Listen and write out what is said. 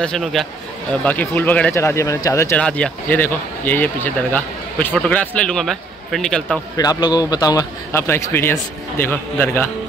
दर्शन हो गया, बाकी फूल वगैरह चढ़ा दिया मैंने, चादर चढ़ा दिया। ये देखो, यही है पीछे दरगाह। कुछ फोटोग्राफ्स ले लूँगा मैं, फिर निकलता हूँ, फिर आप लोगों को बताऊँगा अपना एक्सपीरियंस। देखो दरगाह।